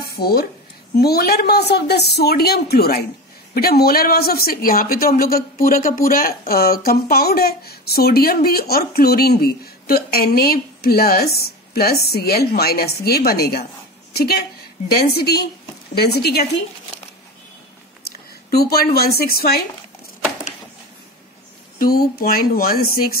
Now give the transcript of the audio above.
4, molar mass of the sodium chloride. बेटा molar mass of, यहाँ पे तो हम लोग का पूरा का पूरा कंपाउंड है, सोडियम भी और क्लोरीन भी, तो Na plus plus Cl minus ये बनेगा, ठीक है। डेंसिटी क्या थी? 2.165, 2.16।